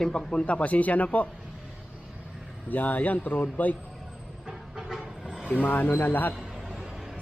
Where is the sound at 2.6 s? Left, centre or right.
Left.